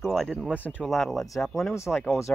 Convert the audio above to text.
I didn't listen to a lot of Led Zeppelin. It was like